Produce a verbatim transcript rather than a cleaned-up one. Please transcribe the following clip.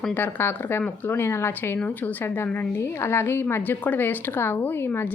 ఉంటారు కాకరకాయ ముక్కలు. నేను అలా చేయను, చూసేద్దాం రండి. అలాగే ఈ మజ్జిగ కూడా వేస్ట్ కావు. ఈ మజ్జిగ.